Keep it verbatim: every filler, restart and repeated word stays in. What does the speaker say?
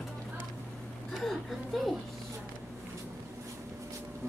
A fish.